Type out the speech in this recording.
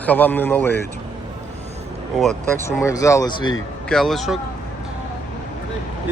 Вам не налиють. От, так що ми взяли свій келишок.